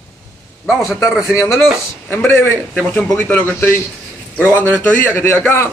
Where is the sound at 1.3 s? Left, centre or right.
Left.